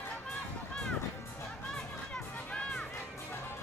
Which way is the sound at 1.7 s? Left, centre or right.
Centre.